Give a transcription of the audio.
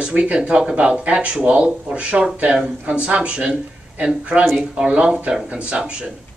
We can talk about actual or short-term consumption and chronic or long-term consumption.